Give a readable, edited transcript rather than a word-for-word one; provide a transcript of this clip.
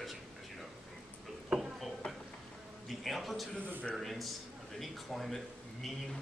As you know, from really pole to pole. But the amplitude of the variance of any climate mean